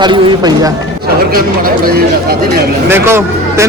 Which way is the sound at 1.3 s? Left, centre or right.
Right.